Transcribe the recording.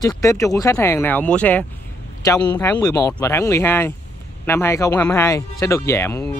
Trực tiếp cho quý khách hàng nào mua xe trong tháng 11 và tháng 12 năm 2022 sẽ được giảm.